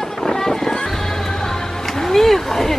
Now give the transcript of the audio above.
Mira.